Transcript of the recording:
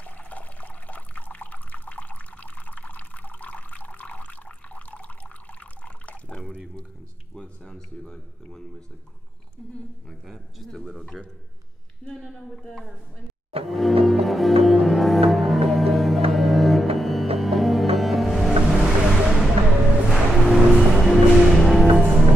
Now, what sounds do you like? The one where it's like, like that? Just a little drip? No, no, no, with the... When